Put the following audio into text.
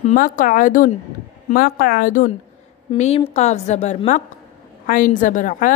मक़अदुन मक़अदुन। Meme काफ ज़बर मक़, आइन ज़बर।